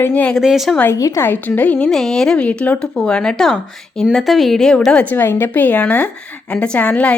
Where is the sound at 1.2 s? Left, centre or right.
Left.